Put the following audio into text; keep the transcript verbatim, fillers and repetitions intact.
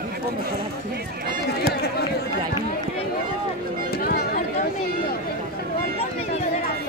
Mejor aquí. Y allí.